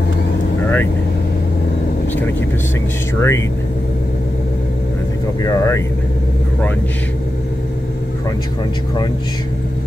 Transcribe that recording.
All right, just gonna keep this thing straight. I think I'll be all right. Crunch, crunch, crunch, crunch.